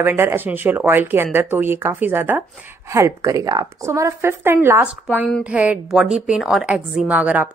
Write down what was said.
Lavender essential oil के अंदर, तो ये काफी ज्यादा हेल्प करेगा आपको। हमारा fifth and last point है बॉडी पेन और एक्जिमा। अगर आप